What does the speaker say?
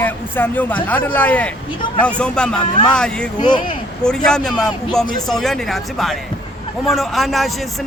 ဦးဆန်မြို့မှာလာတလာရဲ့နောက်ဆုံးပတ်မှာမြန်မာအရေးကိုကိုရီးယားမြန်မာပူးပေါင်းပြီးဆောင်ရွက်နေတာဖြစ်ပါတယ်။ဘုံမတို့အာနာရှင်စ